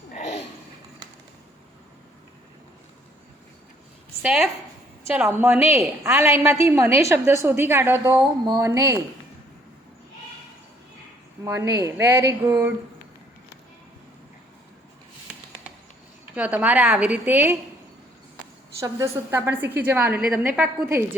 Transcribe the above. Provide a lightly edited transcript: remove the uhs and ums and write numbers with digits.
Safe. ચલો, મને, આ લાઈનમાંથી મને શબ્દ શોધી કાઢો તો. મને, મને, વેરી ગુડ. જો તમારે આવી રીતે શબ્દો શોધતા પણ શીખી જવાનું, એટલે તમને પાક્કું થઈ જાય.